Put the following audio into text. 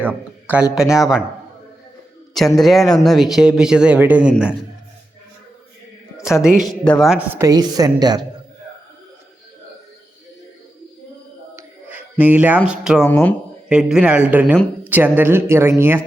കൽപ്പന 1. ചന്ദ്രയാൻ 1 വിക്ഷേപിച്ചത് എവിടെ നിന്ന്? Satish Dhawan space centre. Neil ആംസ്ട്രോങ്ങും Edwin ആൽഡ്രിനും ചന്ദ്രനിൽ ഇറങ്ങിയ.